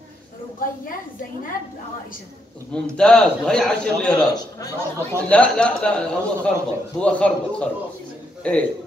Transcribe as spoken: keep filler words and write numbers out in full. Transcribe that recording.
رقية، زينب، عائشة. ممتاز، وهي عشر ليرات. لا لا لا، هو خربط، هو خربط خربط. إيه.